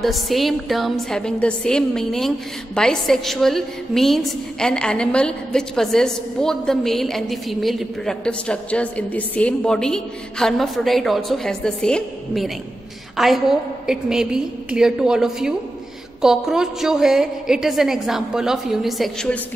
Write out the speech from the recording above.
The same terms having the same meaning. Bisexual means an animal which possesses both the male and the female reproductive structures in the same body. Hermaphrodite also has the same meaning. I hope it may be clear to all of you. Cockroach जो है, it is an example of unisexual species.